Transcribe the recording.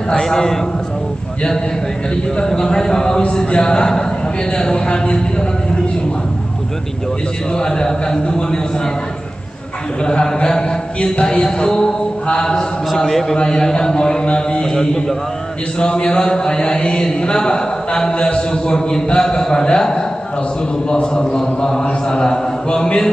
Nah, ini tasawuf. Ya, jadi kita bukan hanya memahami sejarah, tapi ada ruhani kita akan hidup semua. Tujuan tinjauan Di situ ada kandungan yang sangat berharga. Kita itu harus merayakan Maulid Nabi, Isra Mi'raj rayain. Kenapa? Tanda syukur kita kepada Rasulullah Sallallahu Alaihi Wasallam. Wa min.